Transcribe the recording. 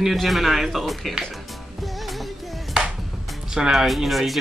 New Gemini is the old Cancer. So now, you know, you get.